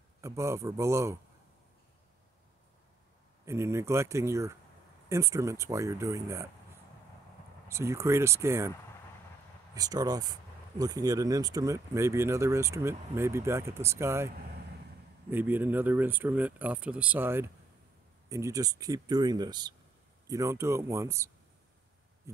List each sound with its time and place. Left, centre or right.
0.2 s speech: centre
3.4 s speech: centre
7.6 s speech: centre
9.8 s speech: centre